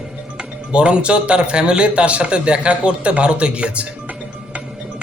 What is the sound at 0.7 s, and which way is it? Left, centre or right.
A man's voice, right.